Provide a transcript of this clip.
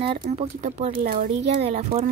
Un poquito por la orilla de la forma.